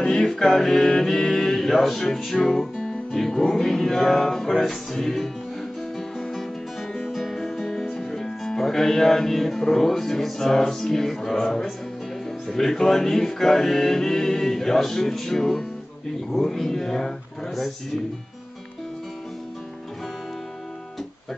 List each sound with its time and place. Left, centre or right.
0.0 s music: centre
6.9 s music: centre
8.1 s music: centre